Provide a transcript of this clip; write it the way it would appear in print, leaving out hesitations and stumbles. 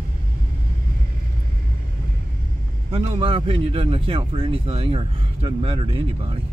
I know my opinion doesn't account for anything or doesn't matter to anybody.